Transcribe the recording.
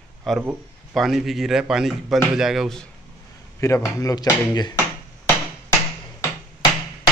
और वो पानी भी गिर रहा है, पानी बंद हो जाएगा उस, फिर अब हम लोग चलेंगे।